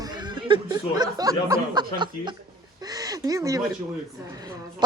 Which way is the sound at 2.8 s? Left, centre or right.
Centre.